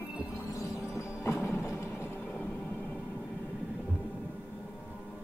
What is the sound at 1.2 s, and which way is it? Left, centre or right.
Music, left.